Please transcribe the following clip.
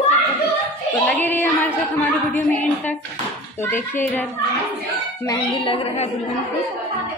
तो लगे रहिए हमारे साथ हमारे वीडियो में एंड तक। तो देखिए इधर मेहंदी लग रहा है दुल्हन को।